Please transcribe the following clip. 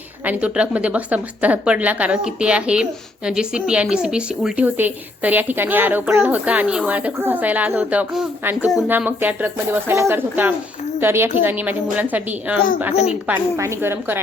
आणि तो ट्रकमध्ये बसता बसता पडला, कारण की ते आहे JCB आणि JCB उलटी होते. तर या ठिकाणी आरव पडला होता आणि मला तर खूप हसायला आलं होतं आणि तो पुन्हा मग त्या ट्रकमध्ये बसायला करत होता. तर या ठिकाणी माझ्या मुलांसाठी आता मी पाणी गरम करायला.